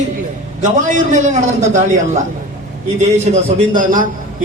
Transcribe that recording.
ಗವಾಯಿರ ಮೇಲೆ ನಡೆದಂತ ದಾಳಿ ಅಲ್ಲ. ಈ ದೇಶದ ಸಂವಿಧಾನ.